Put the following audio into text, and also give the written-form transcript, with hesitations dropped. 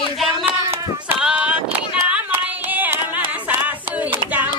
जाउन सकिन मैले आमा सासुरी जाउन।